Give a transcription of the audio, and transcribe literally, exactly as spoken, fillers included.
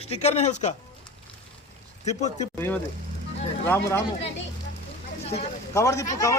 Sticker నే ఉస్కా. తిప్పు తిప్పు. ఏమది? రాము రాము, sticker cover తిప్పు, cover.